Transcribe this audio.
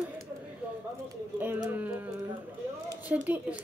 Settings.